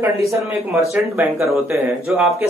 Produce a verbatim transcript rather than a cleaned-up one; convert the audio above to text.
Condition में एक merchant banker होते हैं जो आपके।